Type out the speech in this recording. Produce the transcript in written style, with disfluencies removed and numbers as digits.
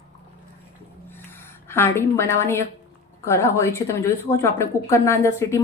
હાંડી બનાવવાની એક કલા હોય છે. તમે જોઈ શકો છો, આપણે કુકરના અંદર સીટી.